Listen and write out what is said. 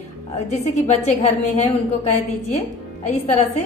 जैसे कि बच्चे घर में हैं उनको कह दीजिए इस तरह से।